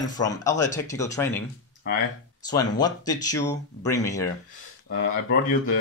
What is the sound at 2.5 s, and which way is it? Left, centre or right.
Speech, centre.